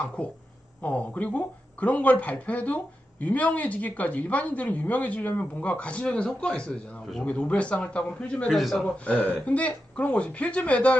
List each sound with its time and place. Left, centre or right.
0.2 s speech: centre
8.5 s speech: centre
9.0 s speech: centre